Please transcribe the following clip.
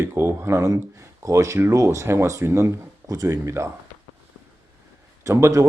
있고 하나는 거실로 사용할 수 있는 구조입니다. 전반적으로.